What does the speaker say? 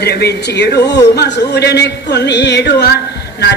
ദ്രവിച്ചിടുമസൂരനെ കൊന്നിടുവാൻ.